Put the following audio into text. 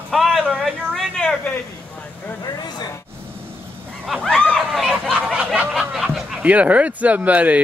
Tyler, you're in there, baby. Where is it? You're gonna hurt somebody.